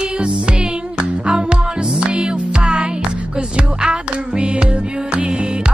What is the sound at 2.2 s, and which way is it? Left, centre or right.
Music, right.